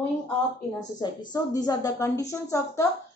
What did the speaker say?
Up in a society. So these are the conditions of the